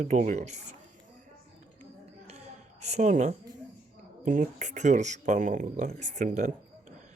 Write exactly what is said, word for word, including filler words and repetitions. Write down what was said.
Doluyoruz. Sonra bunu tutuyoruz parmağımızla üstünden.